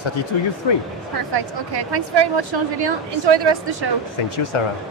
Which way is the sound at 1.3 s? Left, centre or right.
Right.